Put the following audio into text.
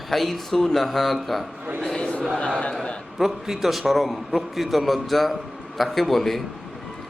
হাইসু নাহাকা। প্রকৃত শরম, প্রকৃত লজ্জা তাকে বলে।